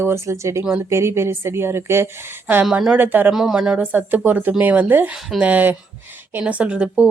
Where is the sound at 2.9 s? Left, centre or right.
Right.